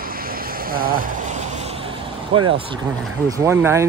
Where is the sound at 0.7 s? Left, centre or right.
Right.